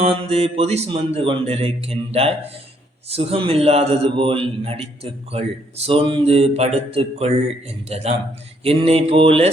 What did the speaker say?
வந்து பொதி சுமந்து கொண்டிருக்கின்றாய், சுகமில்லாதது போல் நடித்துக்கொள், சோர்ந்து படுத்துக்கொள் என்றதாம். என்னை போல.